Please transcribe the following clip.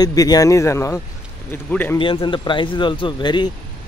Biryanis and all with good ambience, and the price is also very.